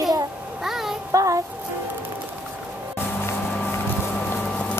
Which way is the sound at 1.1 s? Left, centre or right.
Right.